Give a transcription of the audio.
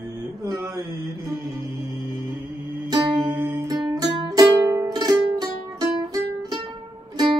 غيري.